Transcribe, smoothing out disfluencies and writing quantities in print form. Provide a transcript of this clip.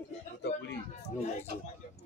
Otakuliire. Niho mazire.